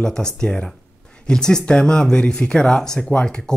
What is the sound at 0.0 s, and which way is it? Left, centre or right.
Speech, centre.